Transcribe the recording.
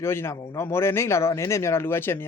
ပြောချင်တာမဟုတ်ဘူးနော်။ Model နိမ့်လာတော့အနေနဲ့များတော့လိုအပ်ချက်။